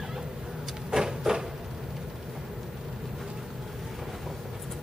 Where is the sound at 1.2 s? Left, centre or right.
Centre.